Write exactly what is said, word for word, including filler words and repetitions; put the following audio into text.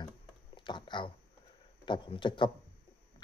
ตัดเอา แต่ผมจะก๊อป